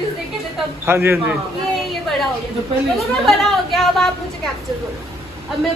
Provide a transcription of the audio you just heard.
देखे थे तब। हाँ जी, हाँ जी। ये बड़ा हो गया। जो पहले चलो मैं बड़ा हो गया, अब आप मुझे कैप्चर करो। अब मैं।